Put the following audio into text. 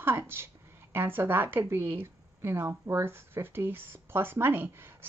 Punch. And so that could be, you know, worth 50 plus money.